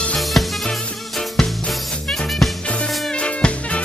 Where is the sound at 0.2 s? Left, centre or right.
Centre.